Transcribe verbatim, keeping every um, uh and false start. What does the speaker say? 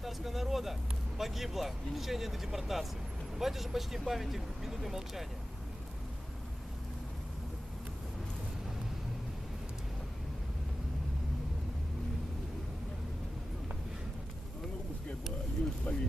Татарского народа погибло в течение этой депортации. Давайте же почтим память их минутой молчания. Русская была, Юрий.